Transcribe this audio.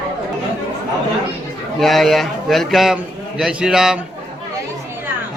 या या, welcome. Jai Shriram.